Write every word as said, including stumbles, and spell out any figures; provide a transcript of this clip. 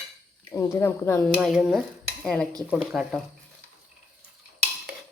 എന്നിട്ട് നമുക്ക് നന്നായി ഒന്ന് ഇളക്കി കൊടുക്കാം കേട്ടോ.